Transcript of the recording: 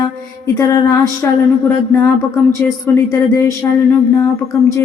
ఇతర రాష్ట్రాలను కూడా జ్ఞాపకం చేసుకుని, ఇతర దేశాలను జ్ఞాపకం.